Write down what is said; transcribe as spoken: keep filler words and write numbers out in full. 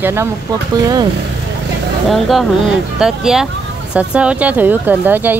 Cho nó một bộ bữa rồi có hẳn tao tia sợ sao cha thử cần đó cha.